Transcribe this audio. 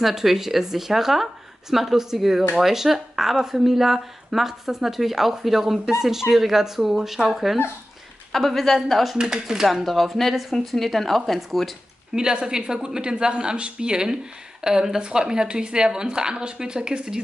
Natürlich sicherer. Es macht lustige Geräusche, aber für Mila macht es das natürlich auch wiederum ein bisschen schwieriger zu schaukeln. Aber wir saßen da auch schon mit ihr zusammen drauf, ne? Das funktioniert dann auch ganz gut. Mila ist auf jeden Fall gut mit den Sachen am Spielen. Das freut mich natürlich sehr, weil unsere andere Spielzeugkiste, die